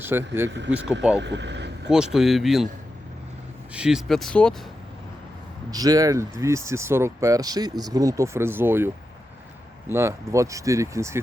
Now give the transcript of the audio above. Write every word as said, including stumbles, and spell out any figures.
Як якусь копалку. Коштує він шість тисяч п'ятсот. G L двісті сорок один з ґрунтофрезою на двадцять чотири кінських.